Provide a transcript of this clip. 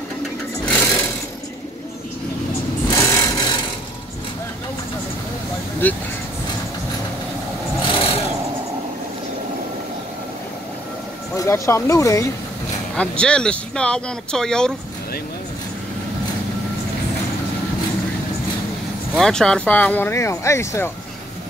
Well, you got something new, then you? I'm jealous. You know I want a Toyota. That ain't mine. Well, I'm trying to find one of them ASAP.